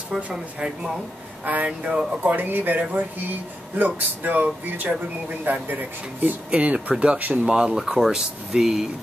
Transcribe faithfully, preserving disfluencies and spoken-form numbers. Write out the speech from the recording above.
From his head mount, and uh, accordingly wherever he looks, the wheelchair will move in that direction. In, in a production model, of course, the